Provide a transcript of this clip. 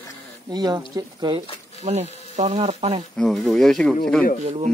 Iya, cek gawe meneh tahun ngarep panen. Oh, iku ya wis iku, cekel. Iya, luwung.